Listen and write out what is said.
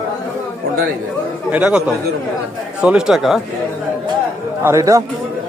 এটা কত? 40 টাকা। আর এটা?